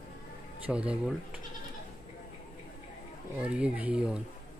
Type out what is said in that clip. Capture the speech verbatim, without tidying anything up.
चौदह वोल्ट और ये we on.